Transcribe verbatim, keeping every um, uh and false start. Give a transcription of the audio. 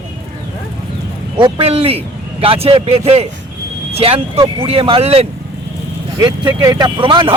Openly গাছে বেঁধে জ্যান্ত পুড়িয়ে মারলেন, এর থেকে এটা প্রমাণ।